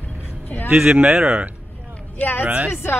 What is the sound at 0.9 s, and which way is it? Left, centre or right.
Speech, right.